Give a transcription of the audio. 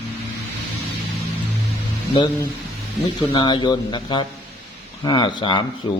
1 มิถุนายนนะครับ 530